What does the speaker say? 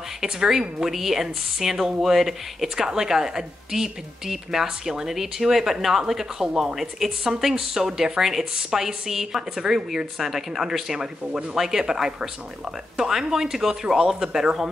It's very woody and sandalwood. It's got like a deep, deep masculinity to it, but not like a cologne. It's something so different. It's spicy. It's a very weird scent. I can understand why people wouldn't like it, but I personally love it. So I'm going to go through all of the Better Home